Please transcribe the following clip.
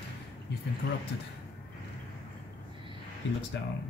You've been corrupted. He looks down.